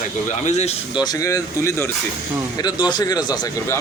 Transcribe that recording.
করবে। আমি যে দর্শকের তুলে ধরেছি, এটা দর্শকেরা যাচাই করবে।